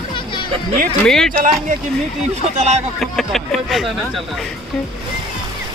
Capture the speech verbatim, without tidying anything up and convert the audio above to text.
Meet meet चलाएंगे कि meet इनको चलाएगा कोई पता नहीं, कोई पता नहीं चल रहा।